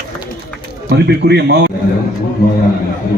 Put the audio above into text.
மதிப்பிற்குரிய மாவட்ட நோயாளிகளுக்கு.